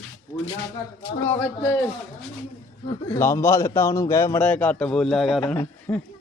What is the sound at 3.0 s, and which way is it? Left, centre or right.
Speech, centre.